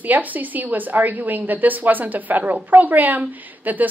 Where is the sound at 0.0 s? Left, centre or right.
Right.